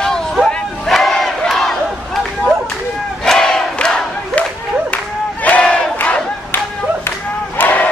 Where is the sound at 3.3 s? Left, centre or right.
Centre.